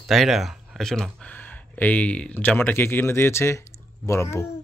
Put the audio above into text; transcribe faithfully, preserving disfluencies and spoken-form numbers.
তাহিরা, এসো না, এই জামাটা কে কিনে দিয়েছে? বড় আব্বু।